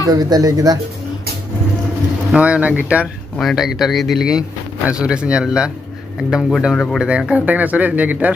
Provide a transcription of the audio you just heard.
ᱠᱚᱵᱤᱛᱟ ᱞᱟᱹᱭ ᱠᱮᱫᱟ᱾ ᱱᱚᱜᱼᱚᱭ ᱚᱱᱟ ᱜᱤᱴᱟᱨ, ᱚᱱᱟᱴᱟᱜ ᱜᱤᱴᱟᱨ ᱜᱮ ᱤᱫᱤ ᱞᱟᱹᱜᱤᱫ᱾ ᱟᱨ ᱥᱩᱨᱮᱥ ᱧᱮᱞ ᱮᱫᱟ, ᱮᱠᱫᱚᱢ ᱜᱩᱰᱟᱢ ᱨᱮ ᱯᱚᱲᱮ ᱛᱟᱦᱮᱸ ᱠᱟᱱᱟ᱾ ᱛᱟᱦᱮᱸ ᱠᱟᱱᱟ ᱥᱩᱨᱮᱥ ᱱᱤᱭᱟᱹ ᱜᱤᱴᱟᱨ?